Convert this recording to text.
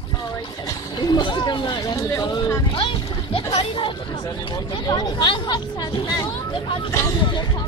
Oh, okay. He must have gone right round the boat.